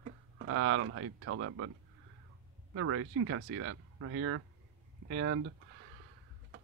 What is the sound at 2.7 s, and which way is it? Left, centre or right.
Speech, right.